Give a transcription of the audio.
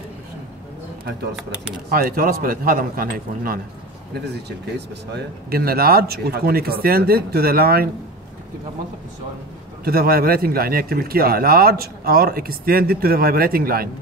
هاي torus palatinus. هذه torus palatinus، هذا مكانها يكون هنا. نفس ذيك ال case بس هاي. قلنا large وتكون extended to the line. تكتبها بمنطق السؤال. To the vibrating line، يكتب لك إياها large or extended to the vibrating line.